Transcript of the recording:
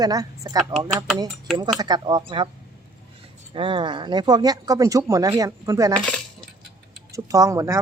อนๆนะสกัดออกนะครับตัวนี้เข็มก็สกัดออกนะครับ ในพวกเนี้ยก็เป็นชุบหมดนะเพื่อนๆนะ ชุบทองหมดนะครับ